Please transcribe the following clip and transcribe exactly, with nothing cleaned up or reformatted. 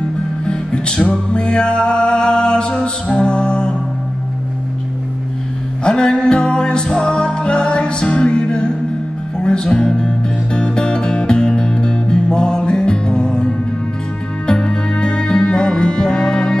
He took me as a swan, and I know his heart lies bleeding for his own Molly Bond, Molly Bond.